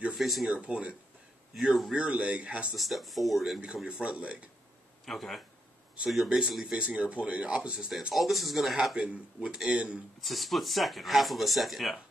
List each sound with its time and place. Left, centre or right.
0.1 s speech: centre
0.7 s speech: centre
1.6 s speech: centre
2.0 s speech: centre
2.7 s speech: centre
3.6 s speech: centre
5.0 s speech: centre
8.1 s speech: centre
8.9 s speech: centre
10.2 s speech: centre